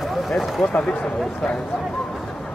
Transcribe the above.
Έτσι, Κώστα, δείξτε μου, έτσι.